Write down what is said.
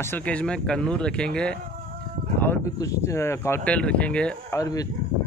Master cage में कन्नूर रखेंगे और भी कुछ कॉकटेल रखेंगे और भी।